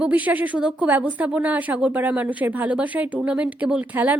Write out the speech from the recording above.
বিশ্বাসের সুদক্ষ ব্যবস্থাপনা আর সাগরপাড়ার মানুষের ভালোবাসায় টুর্নামেন্ট কেবল খেলা।